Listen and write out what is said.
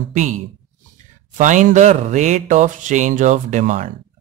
P. Find the rate of change of demand.